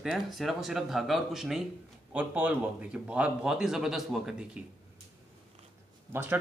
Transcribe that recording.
हैं, सिर्फ और सिर्फ धागा और कुछ नहीं। और पर्ल वर्क देखिए, बहुत बहुत ही ज़बरदस्त वर्क है। देखिए मस्टर्ड।